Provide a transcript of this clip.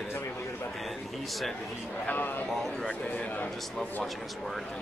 And he said that he had a ball directing it and just loved watching us work.